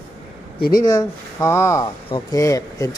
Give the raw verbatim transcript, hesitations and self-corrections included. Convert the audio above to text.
อีกนิดนึงพอโอเค